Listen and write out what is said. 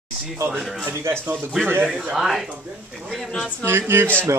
Oh, have you guys smelled the glue yet? We were getting high. We have not smelled the glue yet. You've smelled.